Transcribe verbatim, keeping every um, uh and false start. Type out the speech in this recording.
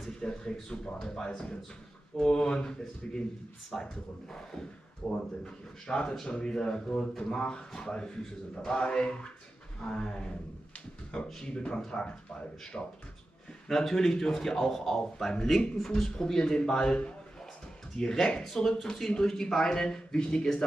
Sich der Trick super, der Ball ist wieder zurück. Und es beginnt die zweite Runde. Und der Michael startet schon wieder, gut gemacht, beide Füße sind dabei. Ein Schiebekontakt, Ball gestoppt. Natürlich dürft ihr auch, auch beim linken Fuß probieren, den Ball direkt zurückzuziehen durch die Beine. Wichtig ist